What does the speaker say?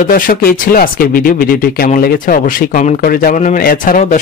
দর্শক, এই ছিল আজকের ভিডিও। ভিডিওটি কেমন লেগেছে অবশ্যই কমেন্ট করে জানাবেন। এছাড়াও।